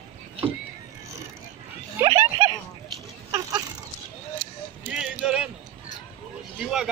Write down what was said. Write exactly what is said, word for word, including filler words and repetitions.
ये इधर है ना।